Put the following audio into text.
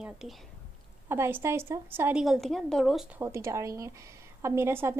होती। अब आहिस्ता आहिस्ता सारी गलतियाँ दुरुस्त होती जा रही हैं। अब मेरा साथ।